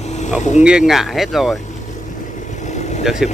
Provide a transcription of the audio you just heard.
Nó cũng nghiêng ngả hết rồi. Được sự.